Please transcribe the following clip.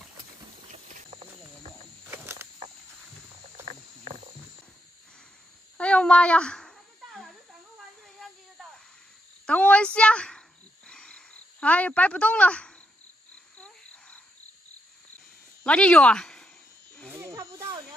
哎呦妈呀！等我一下，哎呀，摆不动了。哪里有啊？看不到。